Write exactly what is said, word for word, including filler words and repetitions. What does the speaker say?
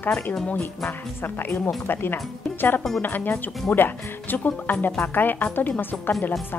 Ilmu hikmah serta ilmu kebatinan. Cara penggunaannya cukup mudah, cukup Anda pakai atau dimasukkan dalam